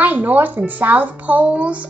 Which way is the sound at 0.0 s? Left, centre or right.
Right.